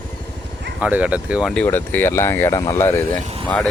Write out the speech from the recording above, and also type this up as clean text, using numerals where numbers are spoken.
மாடு கட்டுறதுக்கு, வண்டி விடுறதுக்கு எல்லாம் இங்கே இடம் நல்லா இருக்குது. மாடு.